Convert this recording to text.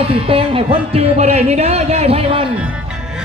สิแต่งให้คนจือบ่ได้นี่เด้อยายไพวัน